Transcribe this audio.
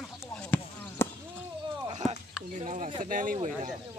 ဦးလေးနောက်ကစတန်းလေးဝယ်တာ။